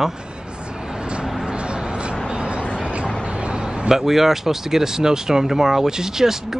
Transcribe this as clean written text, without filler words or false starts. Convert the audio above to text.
But we are supposed to get a snowstorm tomorrow, which is just